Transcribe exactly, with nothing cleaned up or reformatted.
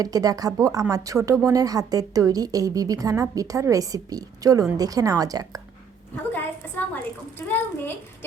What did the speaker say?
দেখাবো আমার ছোট বোনের হাতের তৈরি এই বিবিখানা পিঠার রেসিপি। চলুন দেখে নেওয়া যাক। Hello guys, Assalamu alaikum. Today I'll make.